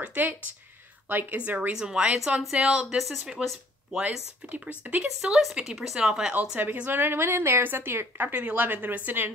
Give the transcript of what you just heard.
Worth it? Like, is there a reason why it's on sale? This was 50%. I think it still is 50% off at Ulta, because when I went in there, it was after the 11th and it was sitting